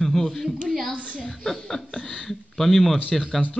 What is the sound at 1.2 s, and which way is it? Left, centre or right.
Speech, centre.